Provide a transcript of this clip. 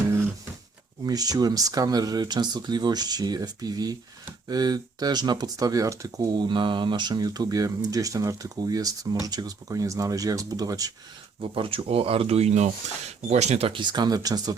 Umieściłem skaner częstotliwości FPV. Też na podstawie artykułu na naszym YouTubie. Gdzieś ten artykuł jest, możecie go spokojnie znaleźć, jak zbudować w oparciu o Arduino właśnie taki skaner częstotliwości.